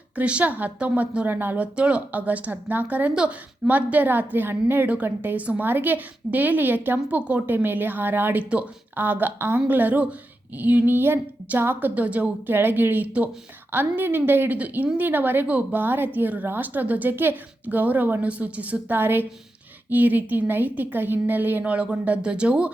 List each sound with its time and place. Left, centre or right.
0.2 s speech: centre